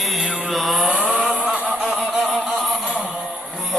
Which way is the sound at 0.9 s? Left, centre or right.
Right.